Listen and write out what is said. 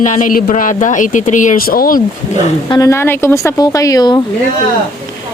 Nanay Librada, 83 years old. Ano nanay, kumusta po kayo?